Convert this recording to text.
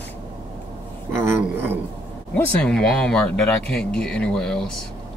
$500. What's in Walmart that I can't get anywhere else?